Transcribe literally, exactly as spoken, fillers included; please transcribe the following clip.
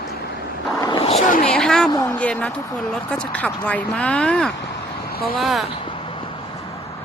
ช่วงนี้ห้าโมงเย็นนะทุกคนรถก็จะขับไวมาก เพราะว่า